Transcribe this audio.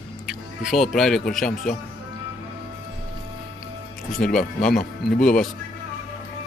Пришел, отправили к врачам, все. Вкусно, ребят. Ладно, не буду вас.